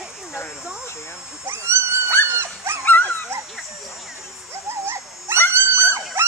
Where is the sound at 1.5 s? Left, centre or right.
Right.